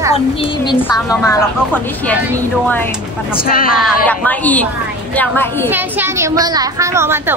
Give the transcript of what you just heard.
คนที่บินตามเรามาแล้วก็คนที่เชียร์ที่นี่ด้วยประทับใจมากอยากมาอีก อยากมาอีก 谢谢你们来看我们的。